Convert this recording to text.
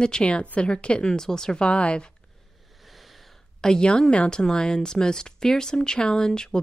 The chance that her kittens will survive. A young mountain lion's most fearsome challenge will